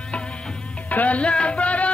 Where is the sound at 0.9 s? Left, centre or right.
Left.